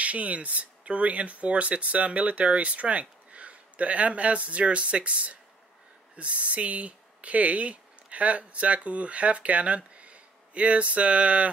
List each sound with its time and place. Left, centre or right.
0.0 s speech: right